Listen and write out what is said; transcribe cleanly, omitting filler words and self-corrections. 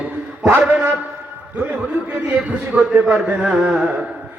পারবে না, তুমি হুজুরকে দিয়ে খুশি করতে পারবে না।